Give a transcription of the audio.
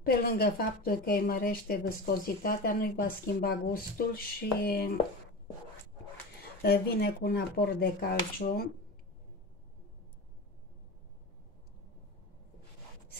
Pe lângă faptul că îi mărește viscozitatea, nu-i va schimba gustul și vine cu un aport de calciu.